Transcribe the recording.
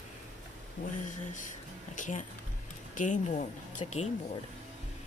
What is this? I can't. Game board. It's a game board.